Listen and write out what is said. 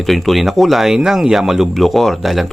Ito yung tunay na kulay ng Yamalube Blue Core dahil ang